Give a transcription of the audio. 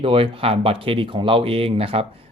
โดยผ่านบัตรเครดิตของเราเองนะครับ